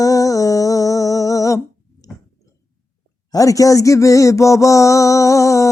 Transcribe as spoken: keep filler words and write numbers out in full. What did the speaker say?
Herkes gibi baba.